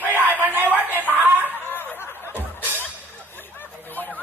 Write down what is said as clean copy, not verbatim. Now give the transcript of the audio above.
ไม่ได้มันในวัดไอ้หมา